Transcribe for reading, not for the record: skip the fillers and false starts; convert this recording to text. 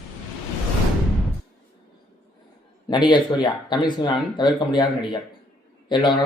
நடிகர் சூர்யா தமிழ் சினிமாவின் தவிர்க்க முடியாத நடிகர். எல்லோரும்.